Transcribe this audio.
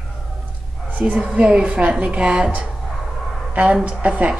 She's a very friendly cat and affectionate.